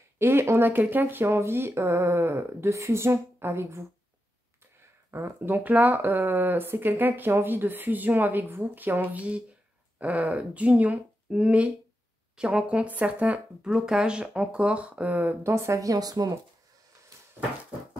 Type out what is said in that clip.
Et on a quelqu'un qui a envie de fusion avec vous. Hein. Donc là, c'est quelqu'un qui a envie de fusion avec vous, qui a envie d'union, mais qui rencontre certains blocages encore dans sa vie en ce moment.